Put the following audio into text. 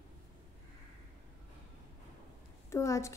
तो आज।